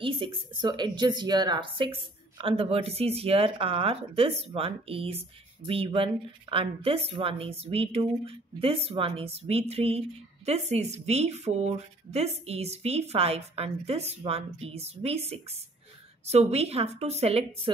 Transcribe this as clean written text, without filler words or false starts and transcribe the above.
E6. So edges here are 6 and the vertices here are, this one is V1 and this one is V2, this one is V3, this is V4, this is V5 and this one is V6. So we have to select